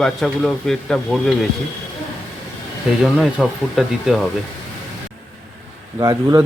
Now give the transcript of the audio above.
বাচ্চাগুলো পেটটা ভরবে বেশি, সেই জন্য এই সফট ফুডটা দিতে হবে। গাছগুলো।